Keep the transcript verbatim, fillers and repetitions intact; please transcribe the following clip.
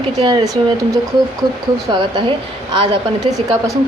Kitchen रेसिपीमध्ये तुमचं खूप खूप खूप स्वागत आहे. आज आपण इथे चिकापासून.